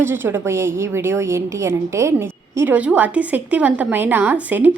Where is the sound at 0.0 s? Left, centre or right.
Right.